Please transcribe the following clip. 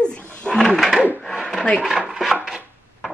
This is huge. Ooh, like.